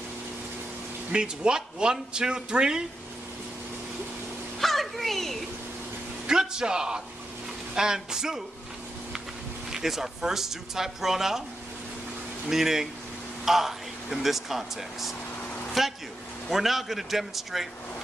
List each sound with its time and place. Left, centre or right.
1.1 s a man's voice: right
4.6 s a sound: centre
6.2 s speech: centre
9.7 s speech: centre
12.4 s a man's voice: centre